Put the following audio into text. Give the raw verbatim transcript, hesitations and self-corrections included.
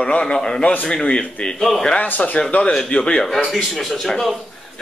No, no, non sminuirti, No, no. Gran sacerdote del dio Priapo. Grandissimo sacerdote.